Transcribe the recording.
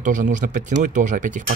Тоже нужно подтянуть, тоже опять их.